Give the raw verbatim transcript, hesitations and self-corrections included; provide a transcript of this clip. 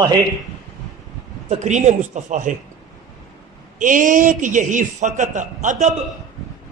है, तकरीम मुस्तफ़ा है। एक यही फ़कत अदब।